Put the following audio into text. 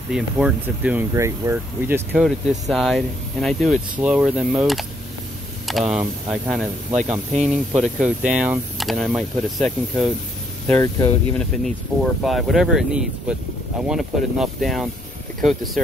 The importance of doing great work. We just coated this side, and I do it slower than most. I kind of, like I'm painting, put a coat down, then I might put a second coat, third coat, even if it needs 4 or 5, whatever it needs, but I want to put enough down to coat the surface.